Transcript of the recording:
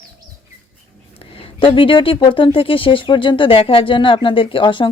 তো ভিডিওটি প্রথম থেকে শেষ পর্যন্ত দেখার জন্য আপনাদেরকে অসংখ্য।